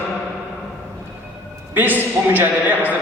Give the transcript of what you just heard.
Biz bu mücadeleye hazırız.